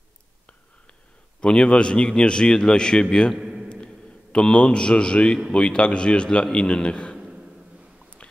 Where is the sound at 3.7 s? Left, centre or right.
Centre.